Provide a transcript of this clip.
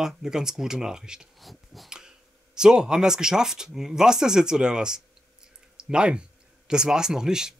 Eine ganz gute Nachricht. So, haben wir es geschafft? War's das jetzt oder was? Nein, das war's noch nicht.